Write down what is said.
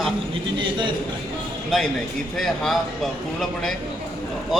नितीन येत आहेत? नाही, इथे हा पूर्णपणे.